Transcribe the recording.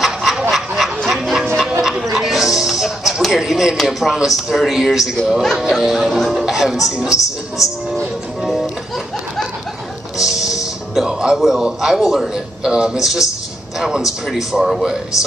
It's weird, he made me a promise 30 years ago, and I haven't seen him since. No, I will learn it. It's just, that one's pretty far away. So.